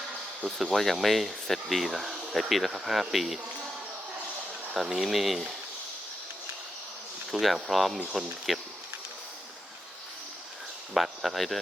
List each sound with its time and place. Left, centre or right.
0.4 s speech: centre
4.7 s speech: centre
7.3 s speech: centre
10.9 s speech: centre